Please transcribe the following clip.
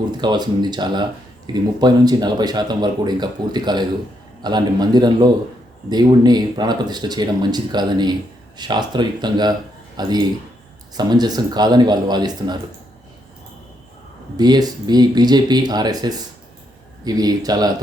పూర్తి కావాల్సి ఉంది చాలా. ఇది 30 నుంచి 40% వరకు కూడా ఇంకా పూర్తి కాలేదు. అలాంటి మందిరంలో దేవుణ్ణి ప్రాణప్రతిష్ఠ చేయడం మంచిది కాదని, శాస్త్రయుక్తంగా అది సమంజసం కాదని వాళ్ళు వాదిస్తున్నారు. బీజేపీ, ఆర్ఎస్ఎస్ ఇవి చాలా.